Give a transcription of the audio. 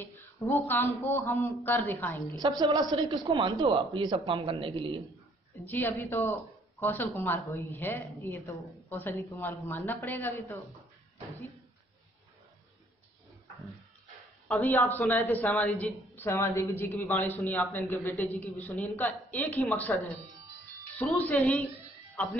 वो काम को हम कर दिखाएंगे। सबसे बड़ा श्रेय किसको मानते हो आप ये सब काम करने के लिए? जी अभी तो कौशल कुमार को ही है, ये तो कौशल कुमार को मानना पड़ेगा अभी तो जी। अभी आप सुनाए थे श्यामा देवी जी की भी वाणी सुनी आपने, इनके बेटे जी की भी सुनी। इनका एक ही मकसद है, शुरू से ही अपने।